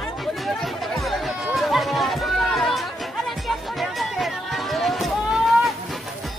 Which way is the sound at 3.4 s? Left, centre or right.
Centre.